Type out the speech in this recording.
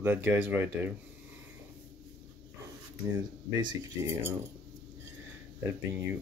That guy's right there is basically, you know, helping you.